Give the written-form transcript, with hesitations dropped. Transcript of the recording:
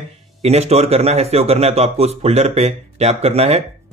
इन्हें स्टोर करना है, सेव करना है, तो आपको उस फोल्डर पे टैप करना है।